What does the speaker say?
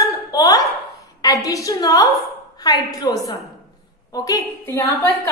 और addition of hydrogen. Okay, तो यहां पर।